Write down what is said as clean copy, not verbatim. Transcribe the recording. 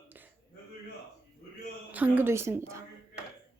장교도 있습니다.